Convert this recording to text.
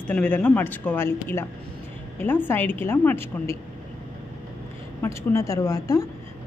విధంగా మడుచుకోవాలి. ఇలా ఇలా సైడ్కి ఇలా మడుచుకోండి. మడుచుకున్న తర్వాత.